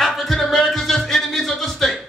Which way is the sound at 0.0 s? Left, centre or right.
Centre.